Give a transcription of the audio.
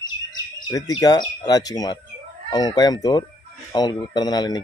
ரித்திகா ராஜ்குமார், அவங்க கோயம்புத்தூர், அவங்களுக்கு பிறந்தநாள் இன்னைக்கு.